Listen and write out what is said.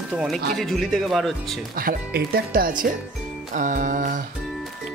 তো অনেক কিছু ঝুলি থেকে বার হচ্ছে। আর এটা একটা আছে।